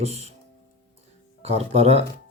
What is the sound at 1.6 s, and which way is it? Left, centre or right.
Speech, right.